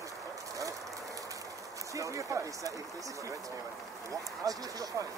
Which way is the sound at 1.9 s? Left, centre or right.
Right.